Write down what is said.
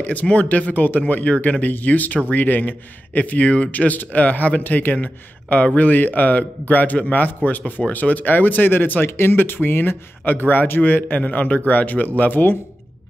It's more difficult than what you're going to be used to reading if you just haven't taken really a graduate math course before. So I would say that it's like in between a graduate and an undergraduate level.